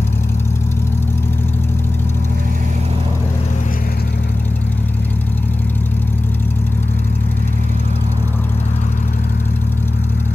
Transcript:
(no speech)